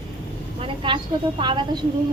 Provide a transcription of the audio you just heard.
মানে কাজ করতে পা ব্যথা শুরু।